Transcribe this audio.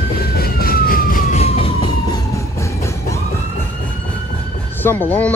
Sambal on.